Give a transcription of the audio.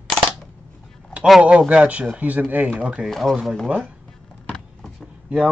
Oh, gotcha. He's an A. Okay, I was like, what? Yeah,